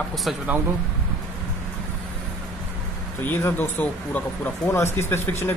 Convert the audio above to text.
आपको सच बताऊं तो ये था दोस्तों पूरा का पूरा फ़ोन। और इसकी स्पेसिफिकेशन एक